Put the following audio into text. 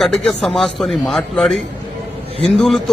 కటిక సమాజ్తోని మాట్లాడి హిందువులతో.